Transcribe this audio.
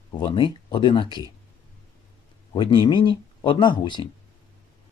Вони одинаки. В одній міні одна гусінь.